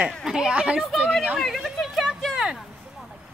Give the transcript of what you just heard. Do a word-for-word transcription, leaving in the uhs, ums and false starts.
Yeah, I'm Don't go anywhere. You're the team captain.